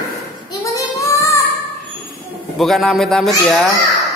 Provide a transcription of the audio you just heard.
Imut-imut. Bukan amit-amit ya.